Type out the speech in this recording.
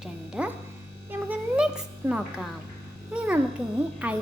നമുക്ക് നെക്സ്റ്റ് നോക്കാം. ഇനി നമുക്കിനി.